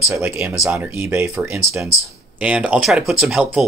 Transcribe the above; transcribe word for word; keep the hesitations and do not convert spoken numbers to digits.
Like Amazon or eBay, for instance. And I'll try to put some helpful